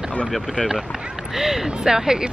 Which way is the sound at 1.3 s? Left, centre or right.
Centre.